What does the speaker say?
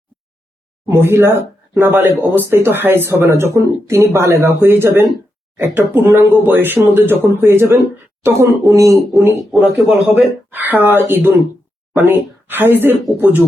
মহিলা নাবালেগ অবস্থায় তো হায়েজ হবে না, যখন তিনি বালেগা হয়ে যাবেন, একটা পূর্ণাঙ্গ বয়সের মধ্যে যখন হয়ে যাবেন, তখন উনি উনি ওনাকে বলা হবে হাইদুন, মানে হাইজের উপযোগী।